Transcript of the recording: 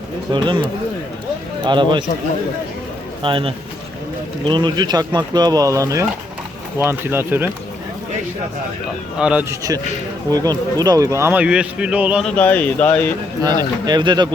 Gördün mü? Araba. Aynen. Bunun ucu çakmaklığa bağlanıyor. Vantilatörü. Araç için uygun. Bu da uygun ama USB'li olanı daha iyi. Daha iyi. Yani evde de.